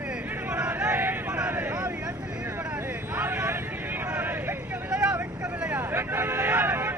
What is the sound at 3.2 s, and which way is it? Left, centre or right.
Vehicle, right.